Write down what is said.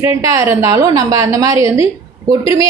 டிஃப்ரெண்ட்டாக இருந்தாலும் நம்ம அந்த மாதிரி வந்து ஒற்றுமையாக.